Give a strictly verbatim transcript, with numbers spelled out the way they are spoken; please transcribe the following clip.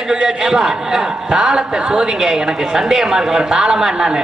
சொல்லியாச்சு. ஏப்பா, தாளத்தை சோதிங்க, எனக்கு சந்தேகமா இருக்கு. அவர் தாளமா என்னன்னு.